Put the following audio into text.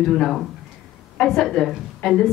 Do now? I sat there and listened.